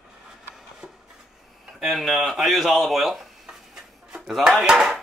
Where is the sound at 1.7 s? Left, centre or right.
Centre.